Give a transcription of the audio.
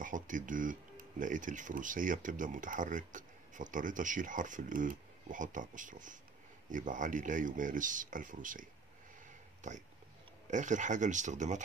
أحط de، لقيت الفروسية بتبدأ متحرك، فاضطريت اشيل حرف ال e واحط apostrophe، يبقى علي لا يمارس الفروسية. طيب، آخر حاجة الاستخدامات.